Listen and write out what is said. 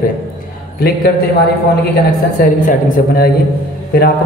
Click करते ही हमारी phone की connection sharing setting से ओपन आएगी। फिर आपको।